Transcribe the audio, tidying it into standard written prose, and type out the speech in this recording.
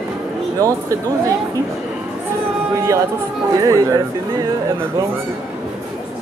Mais rentré dedans, j'ai pris. Je voulais dire attention, et elle a fait mais elle m'a balancé.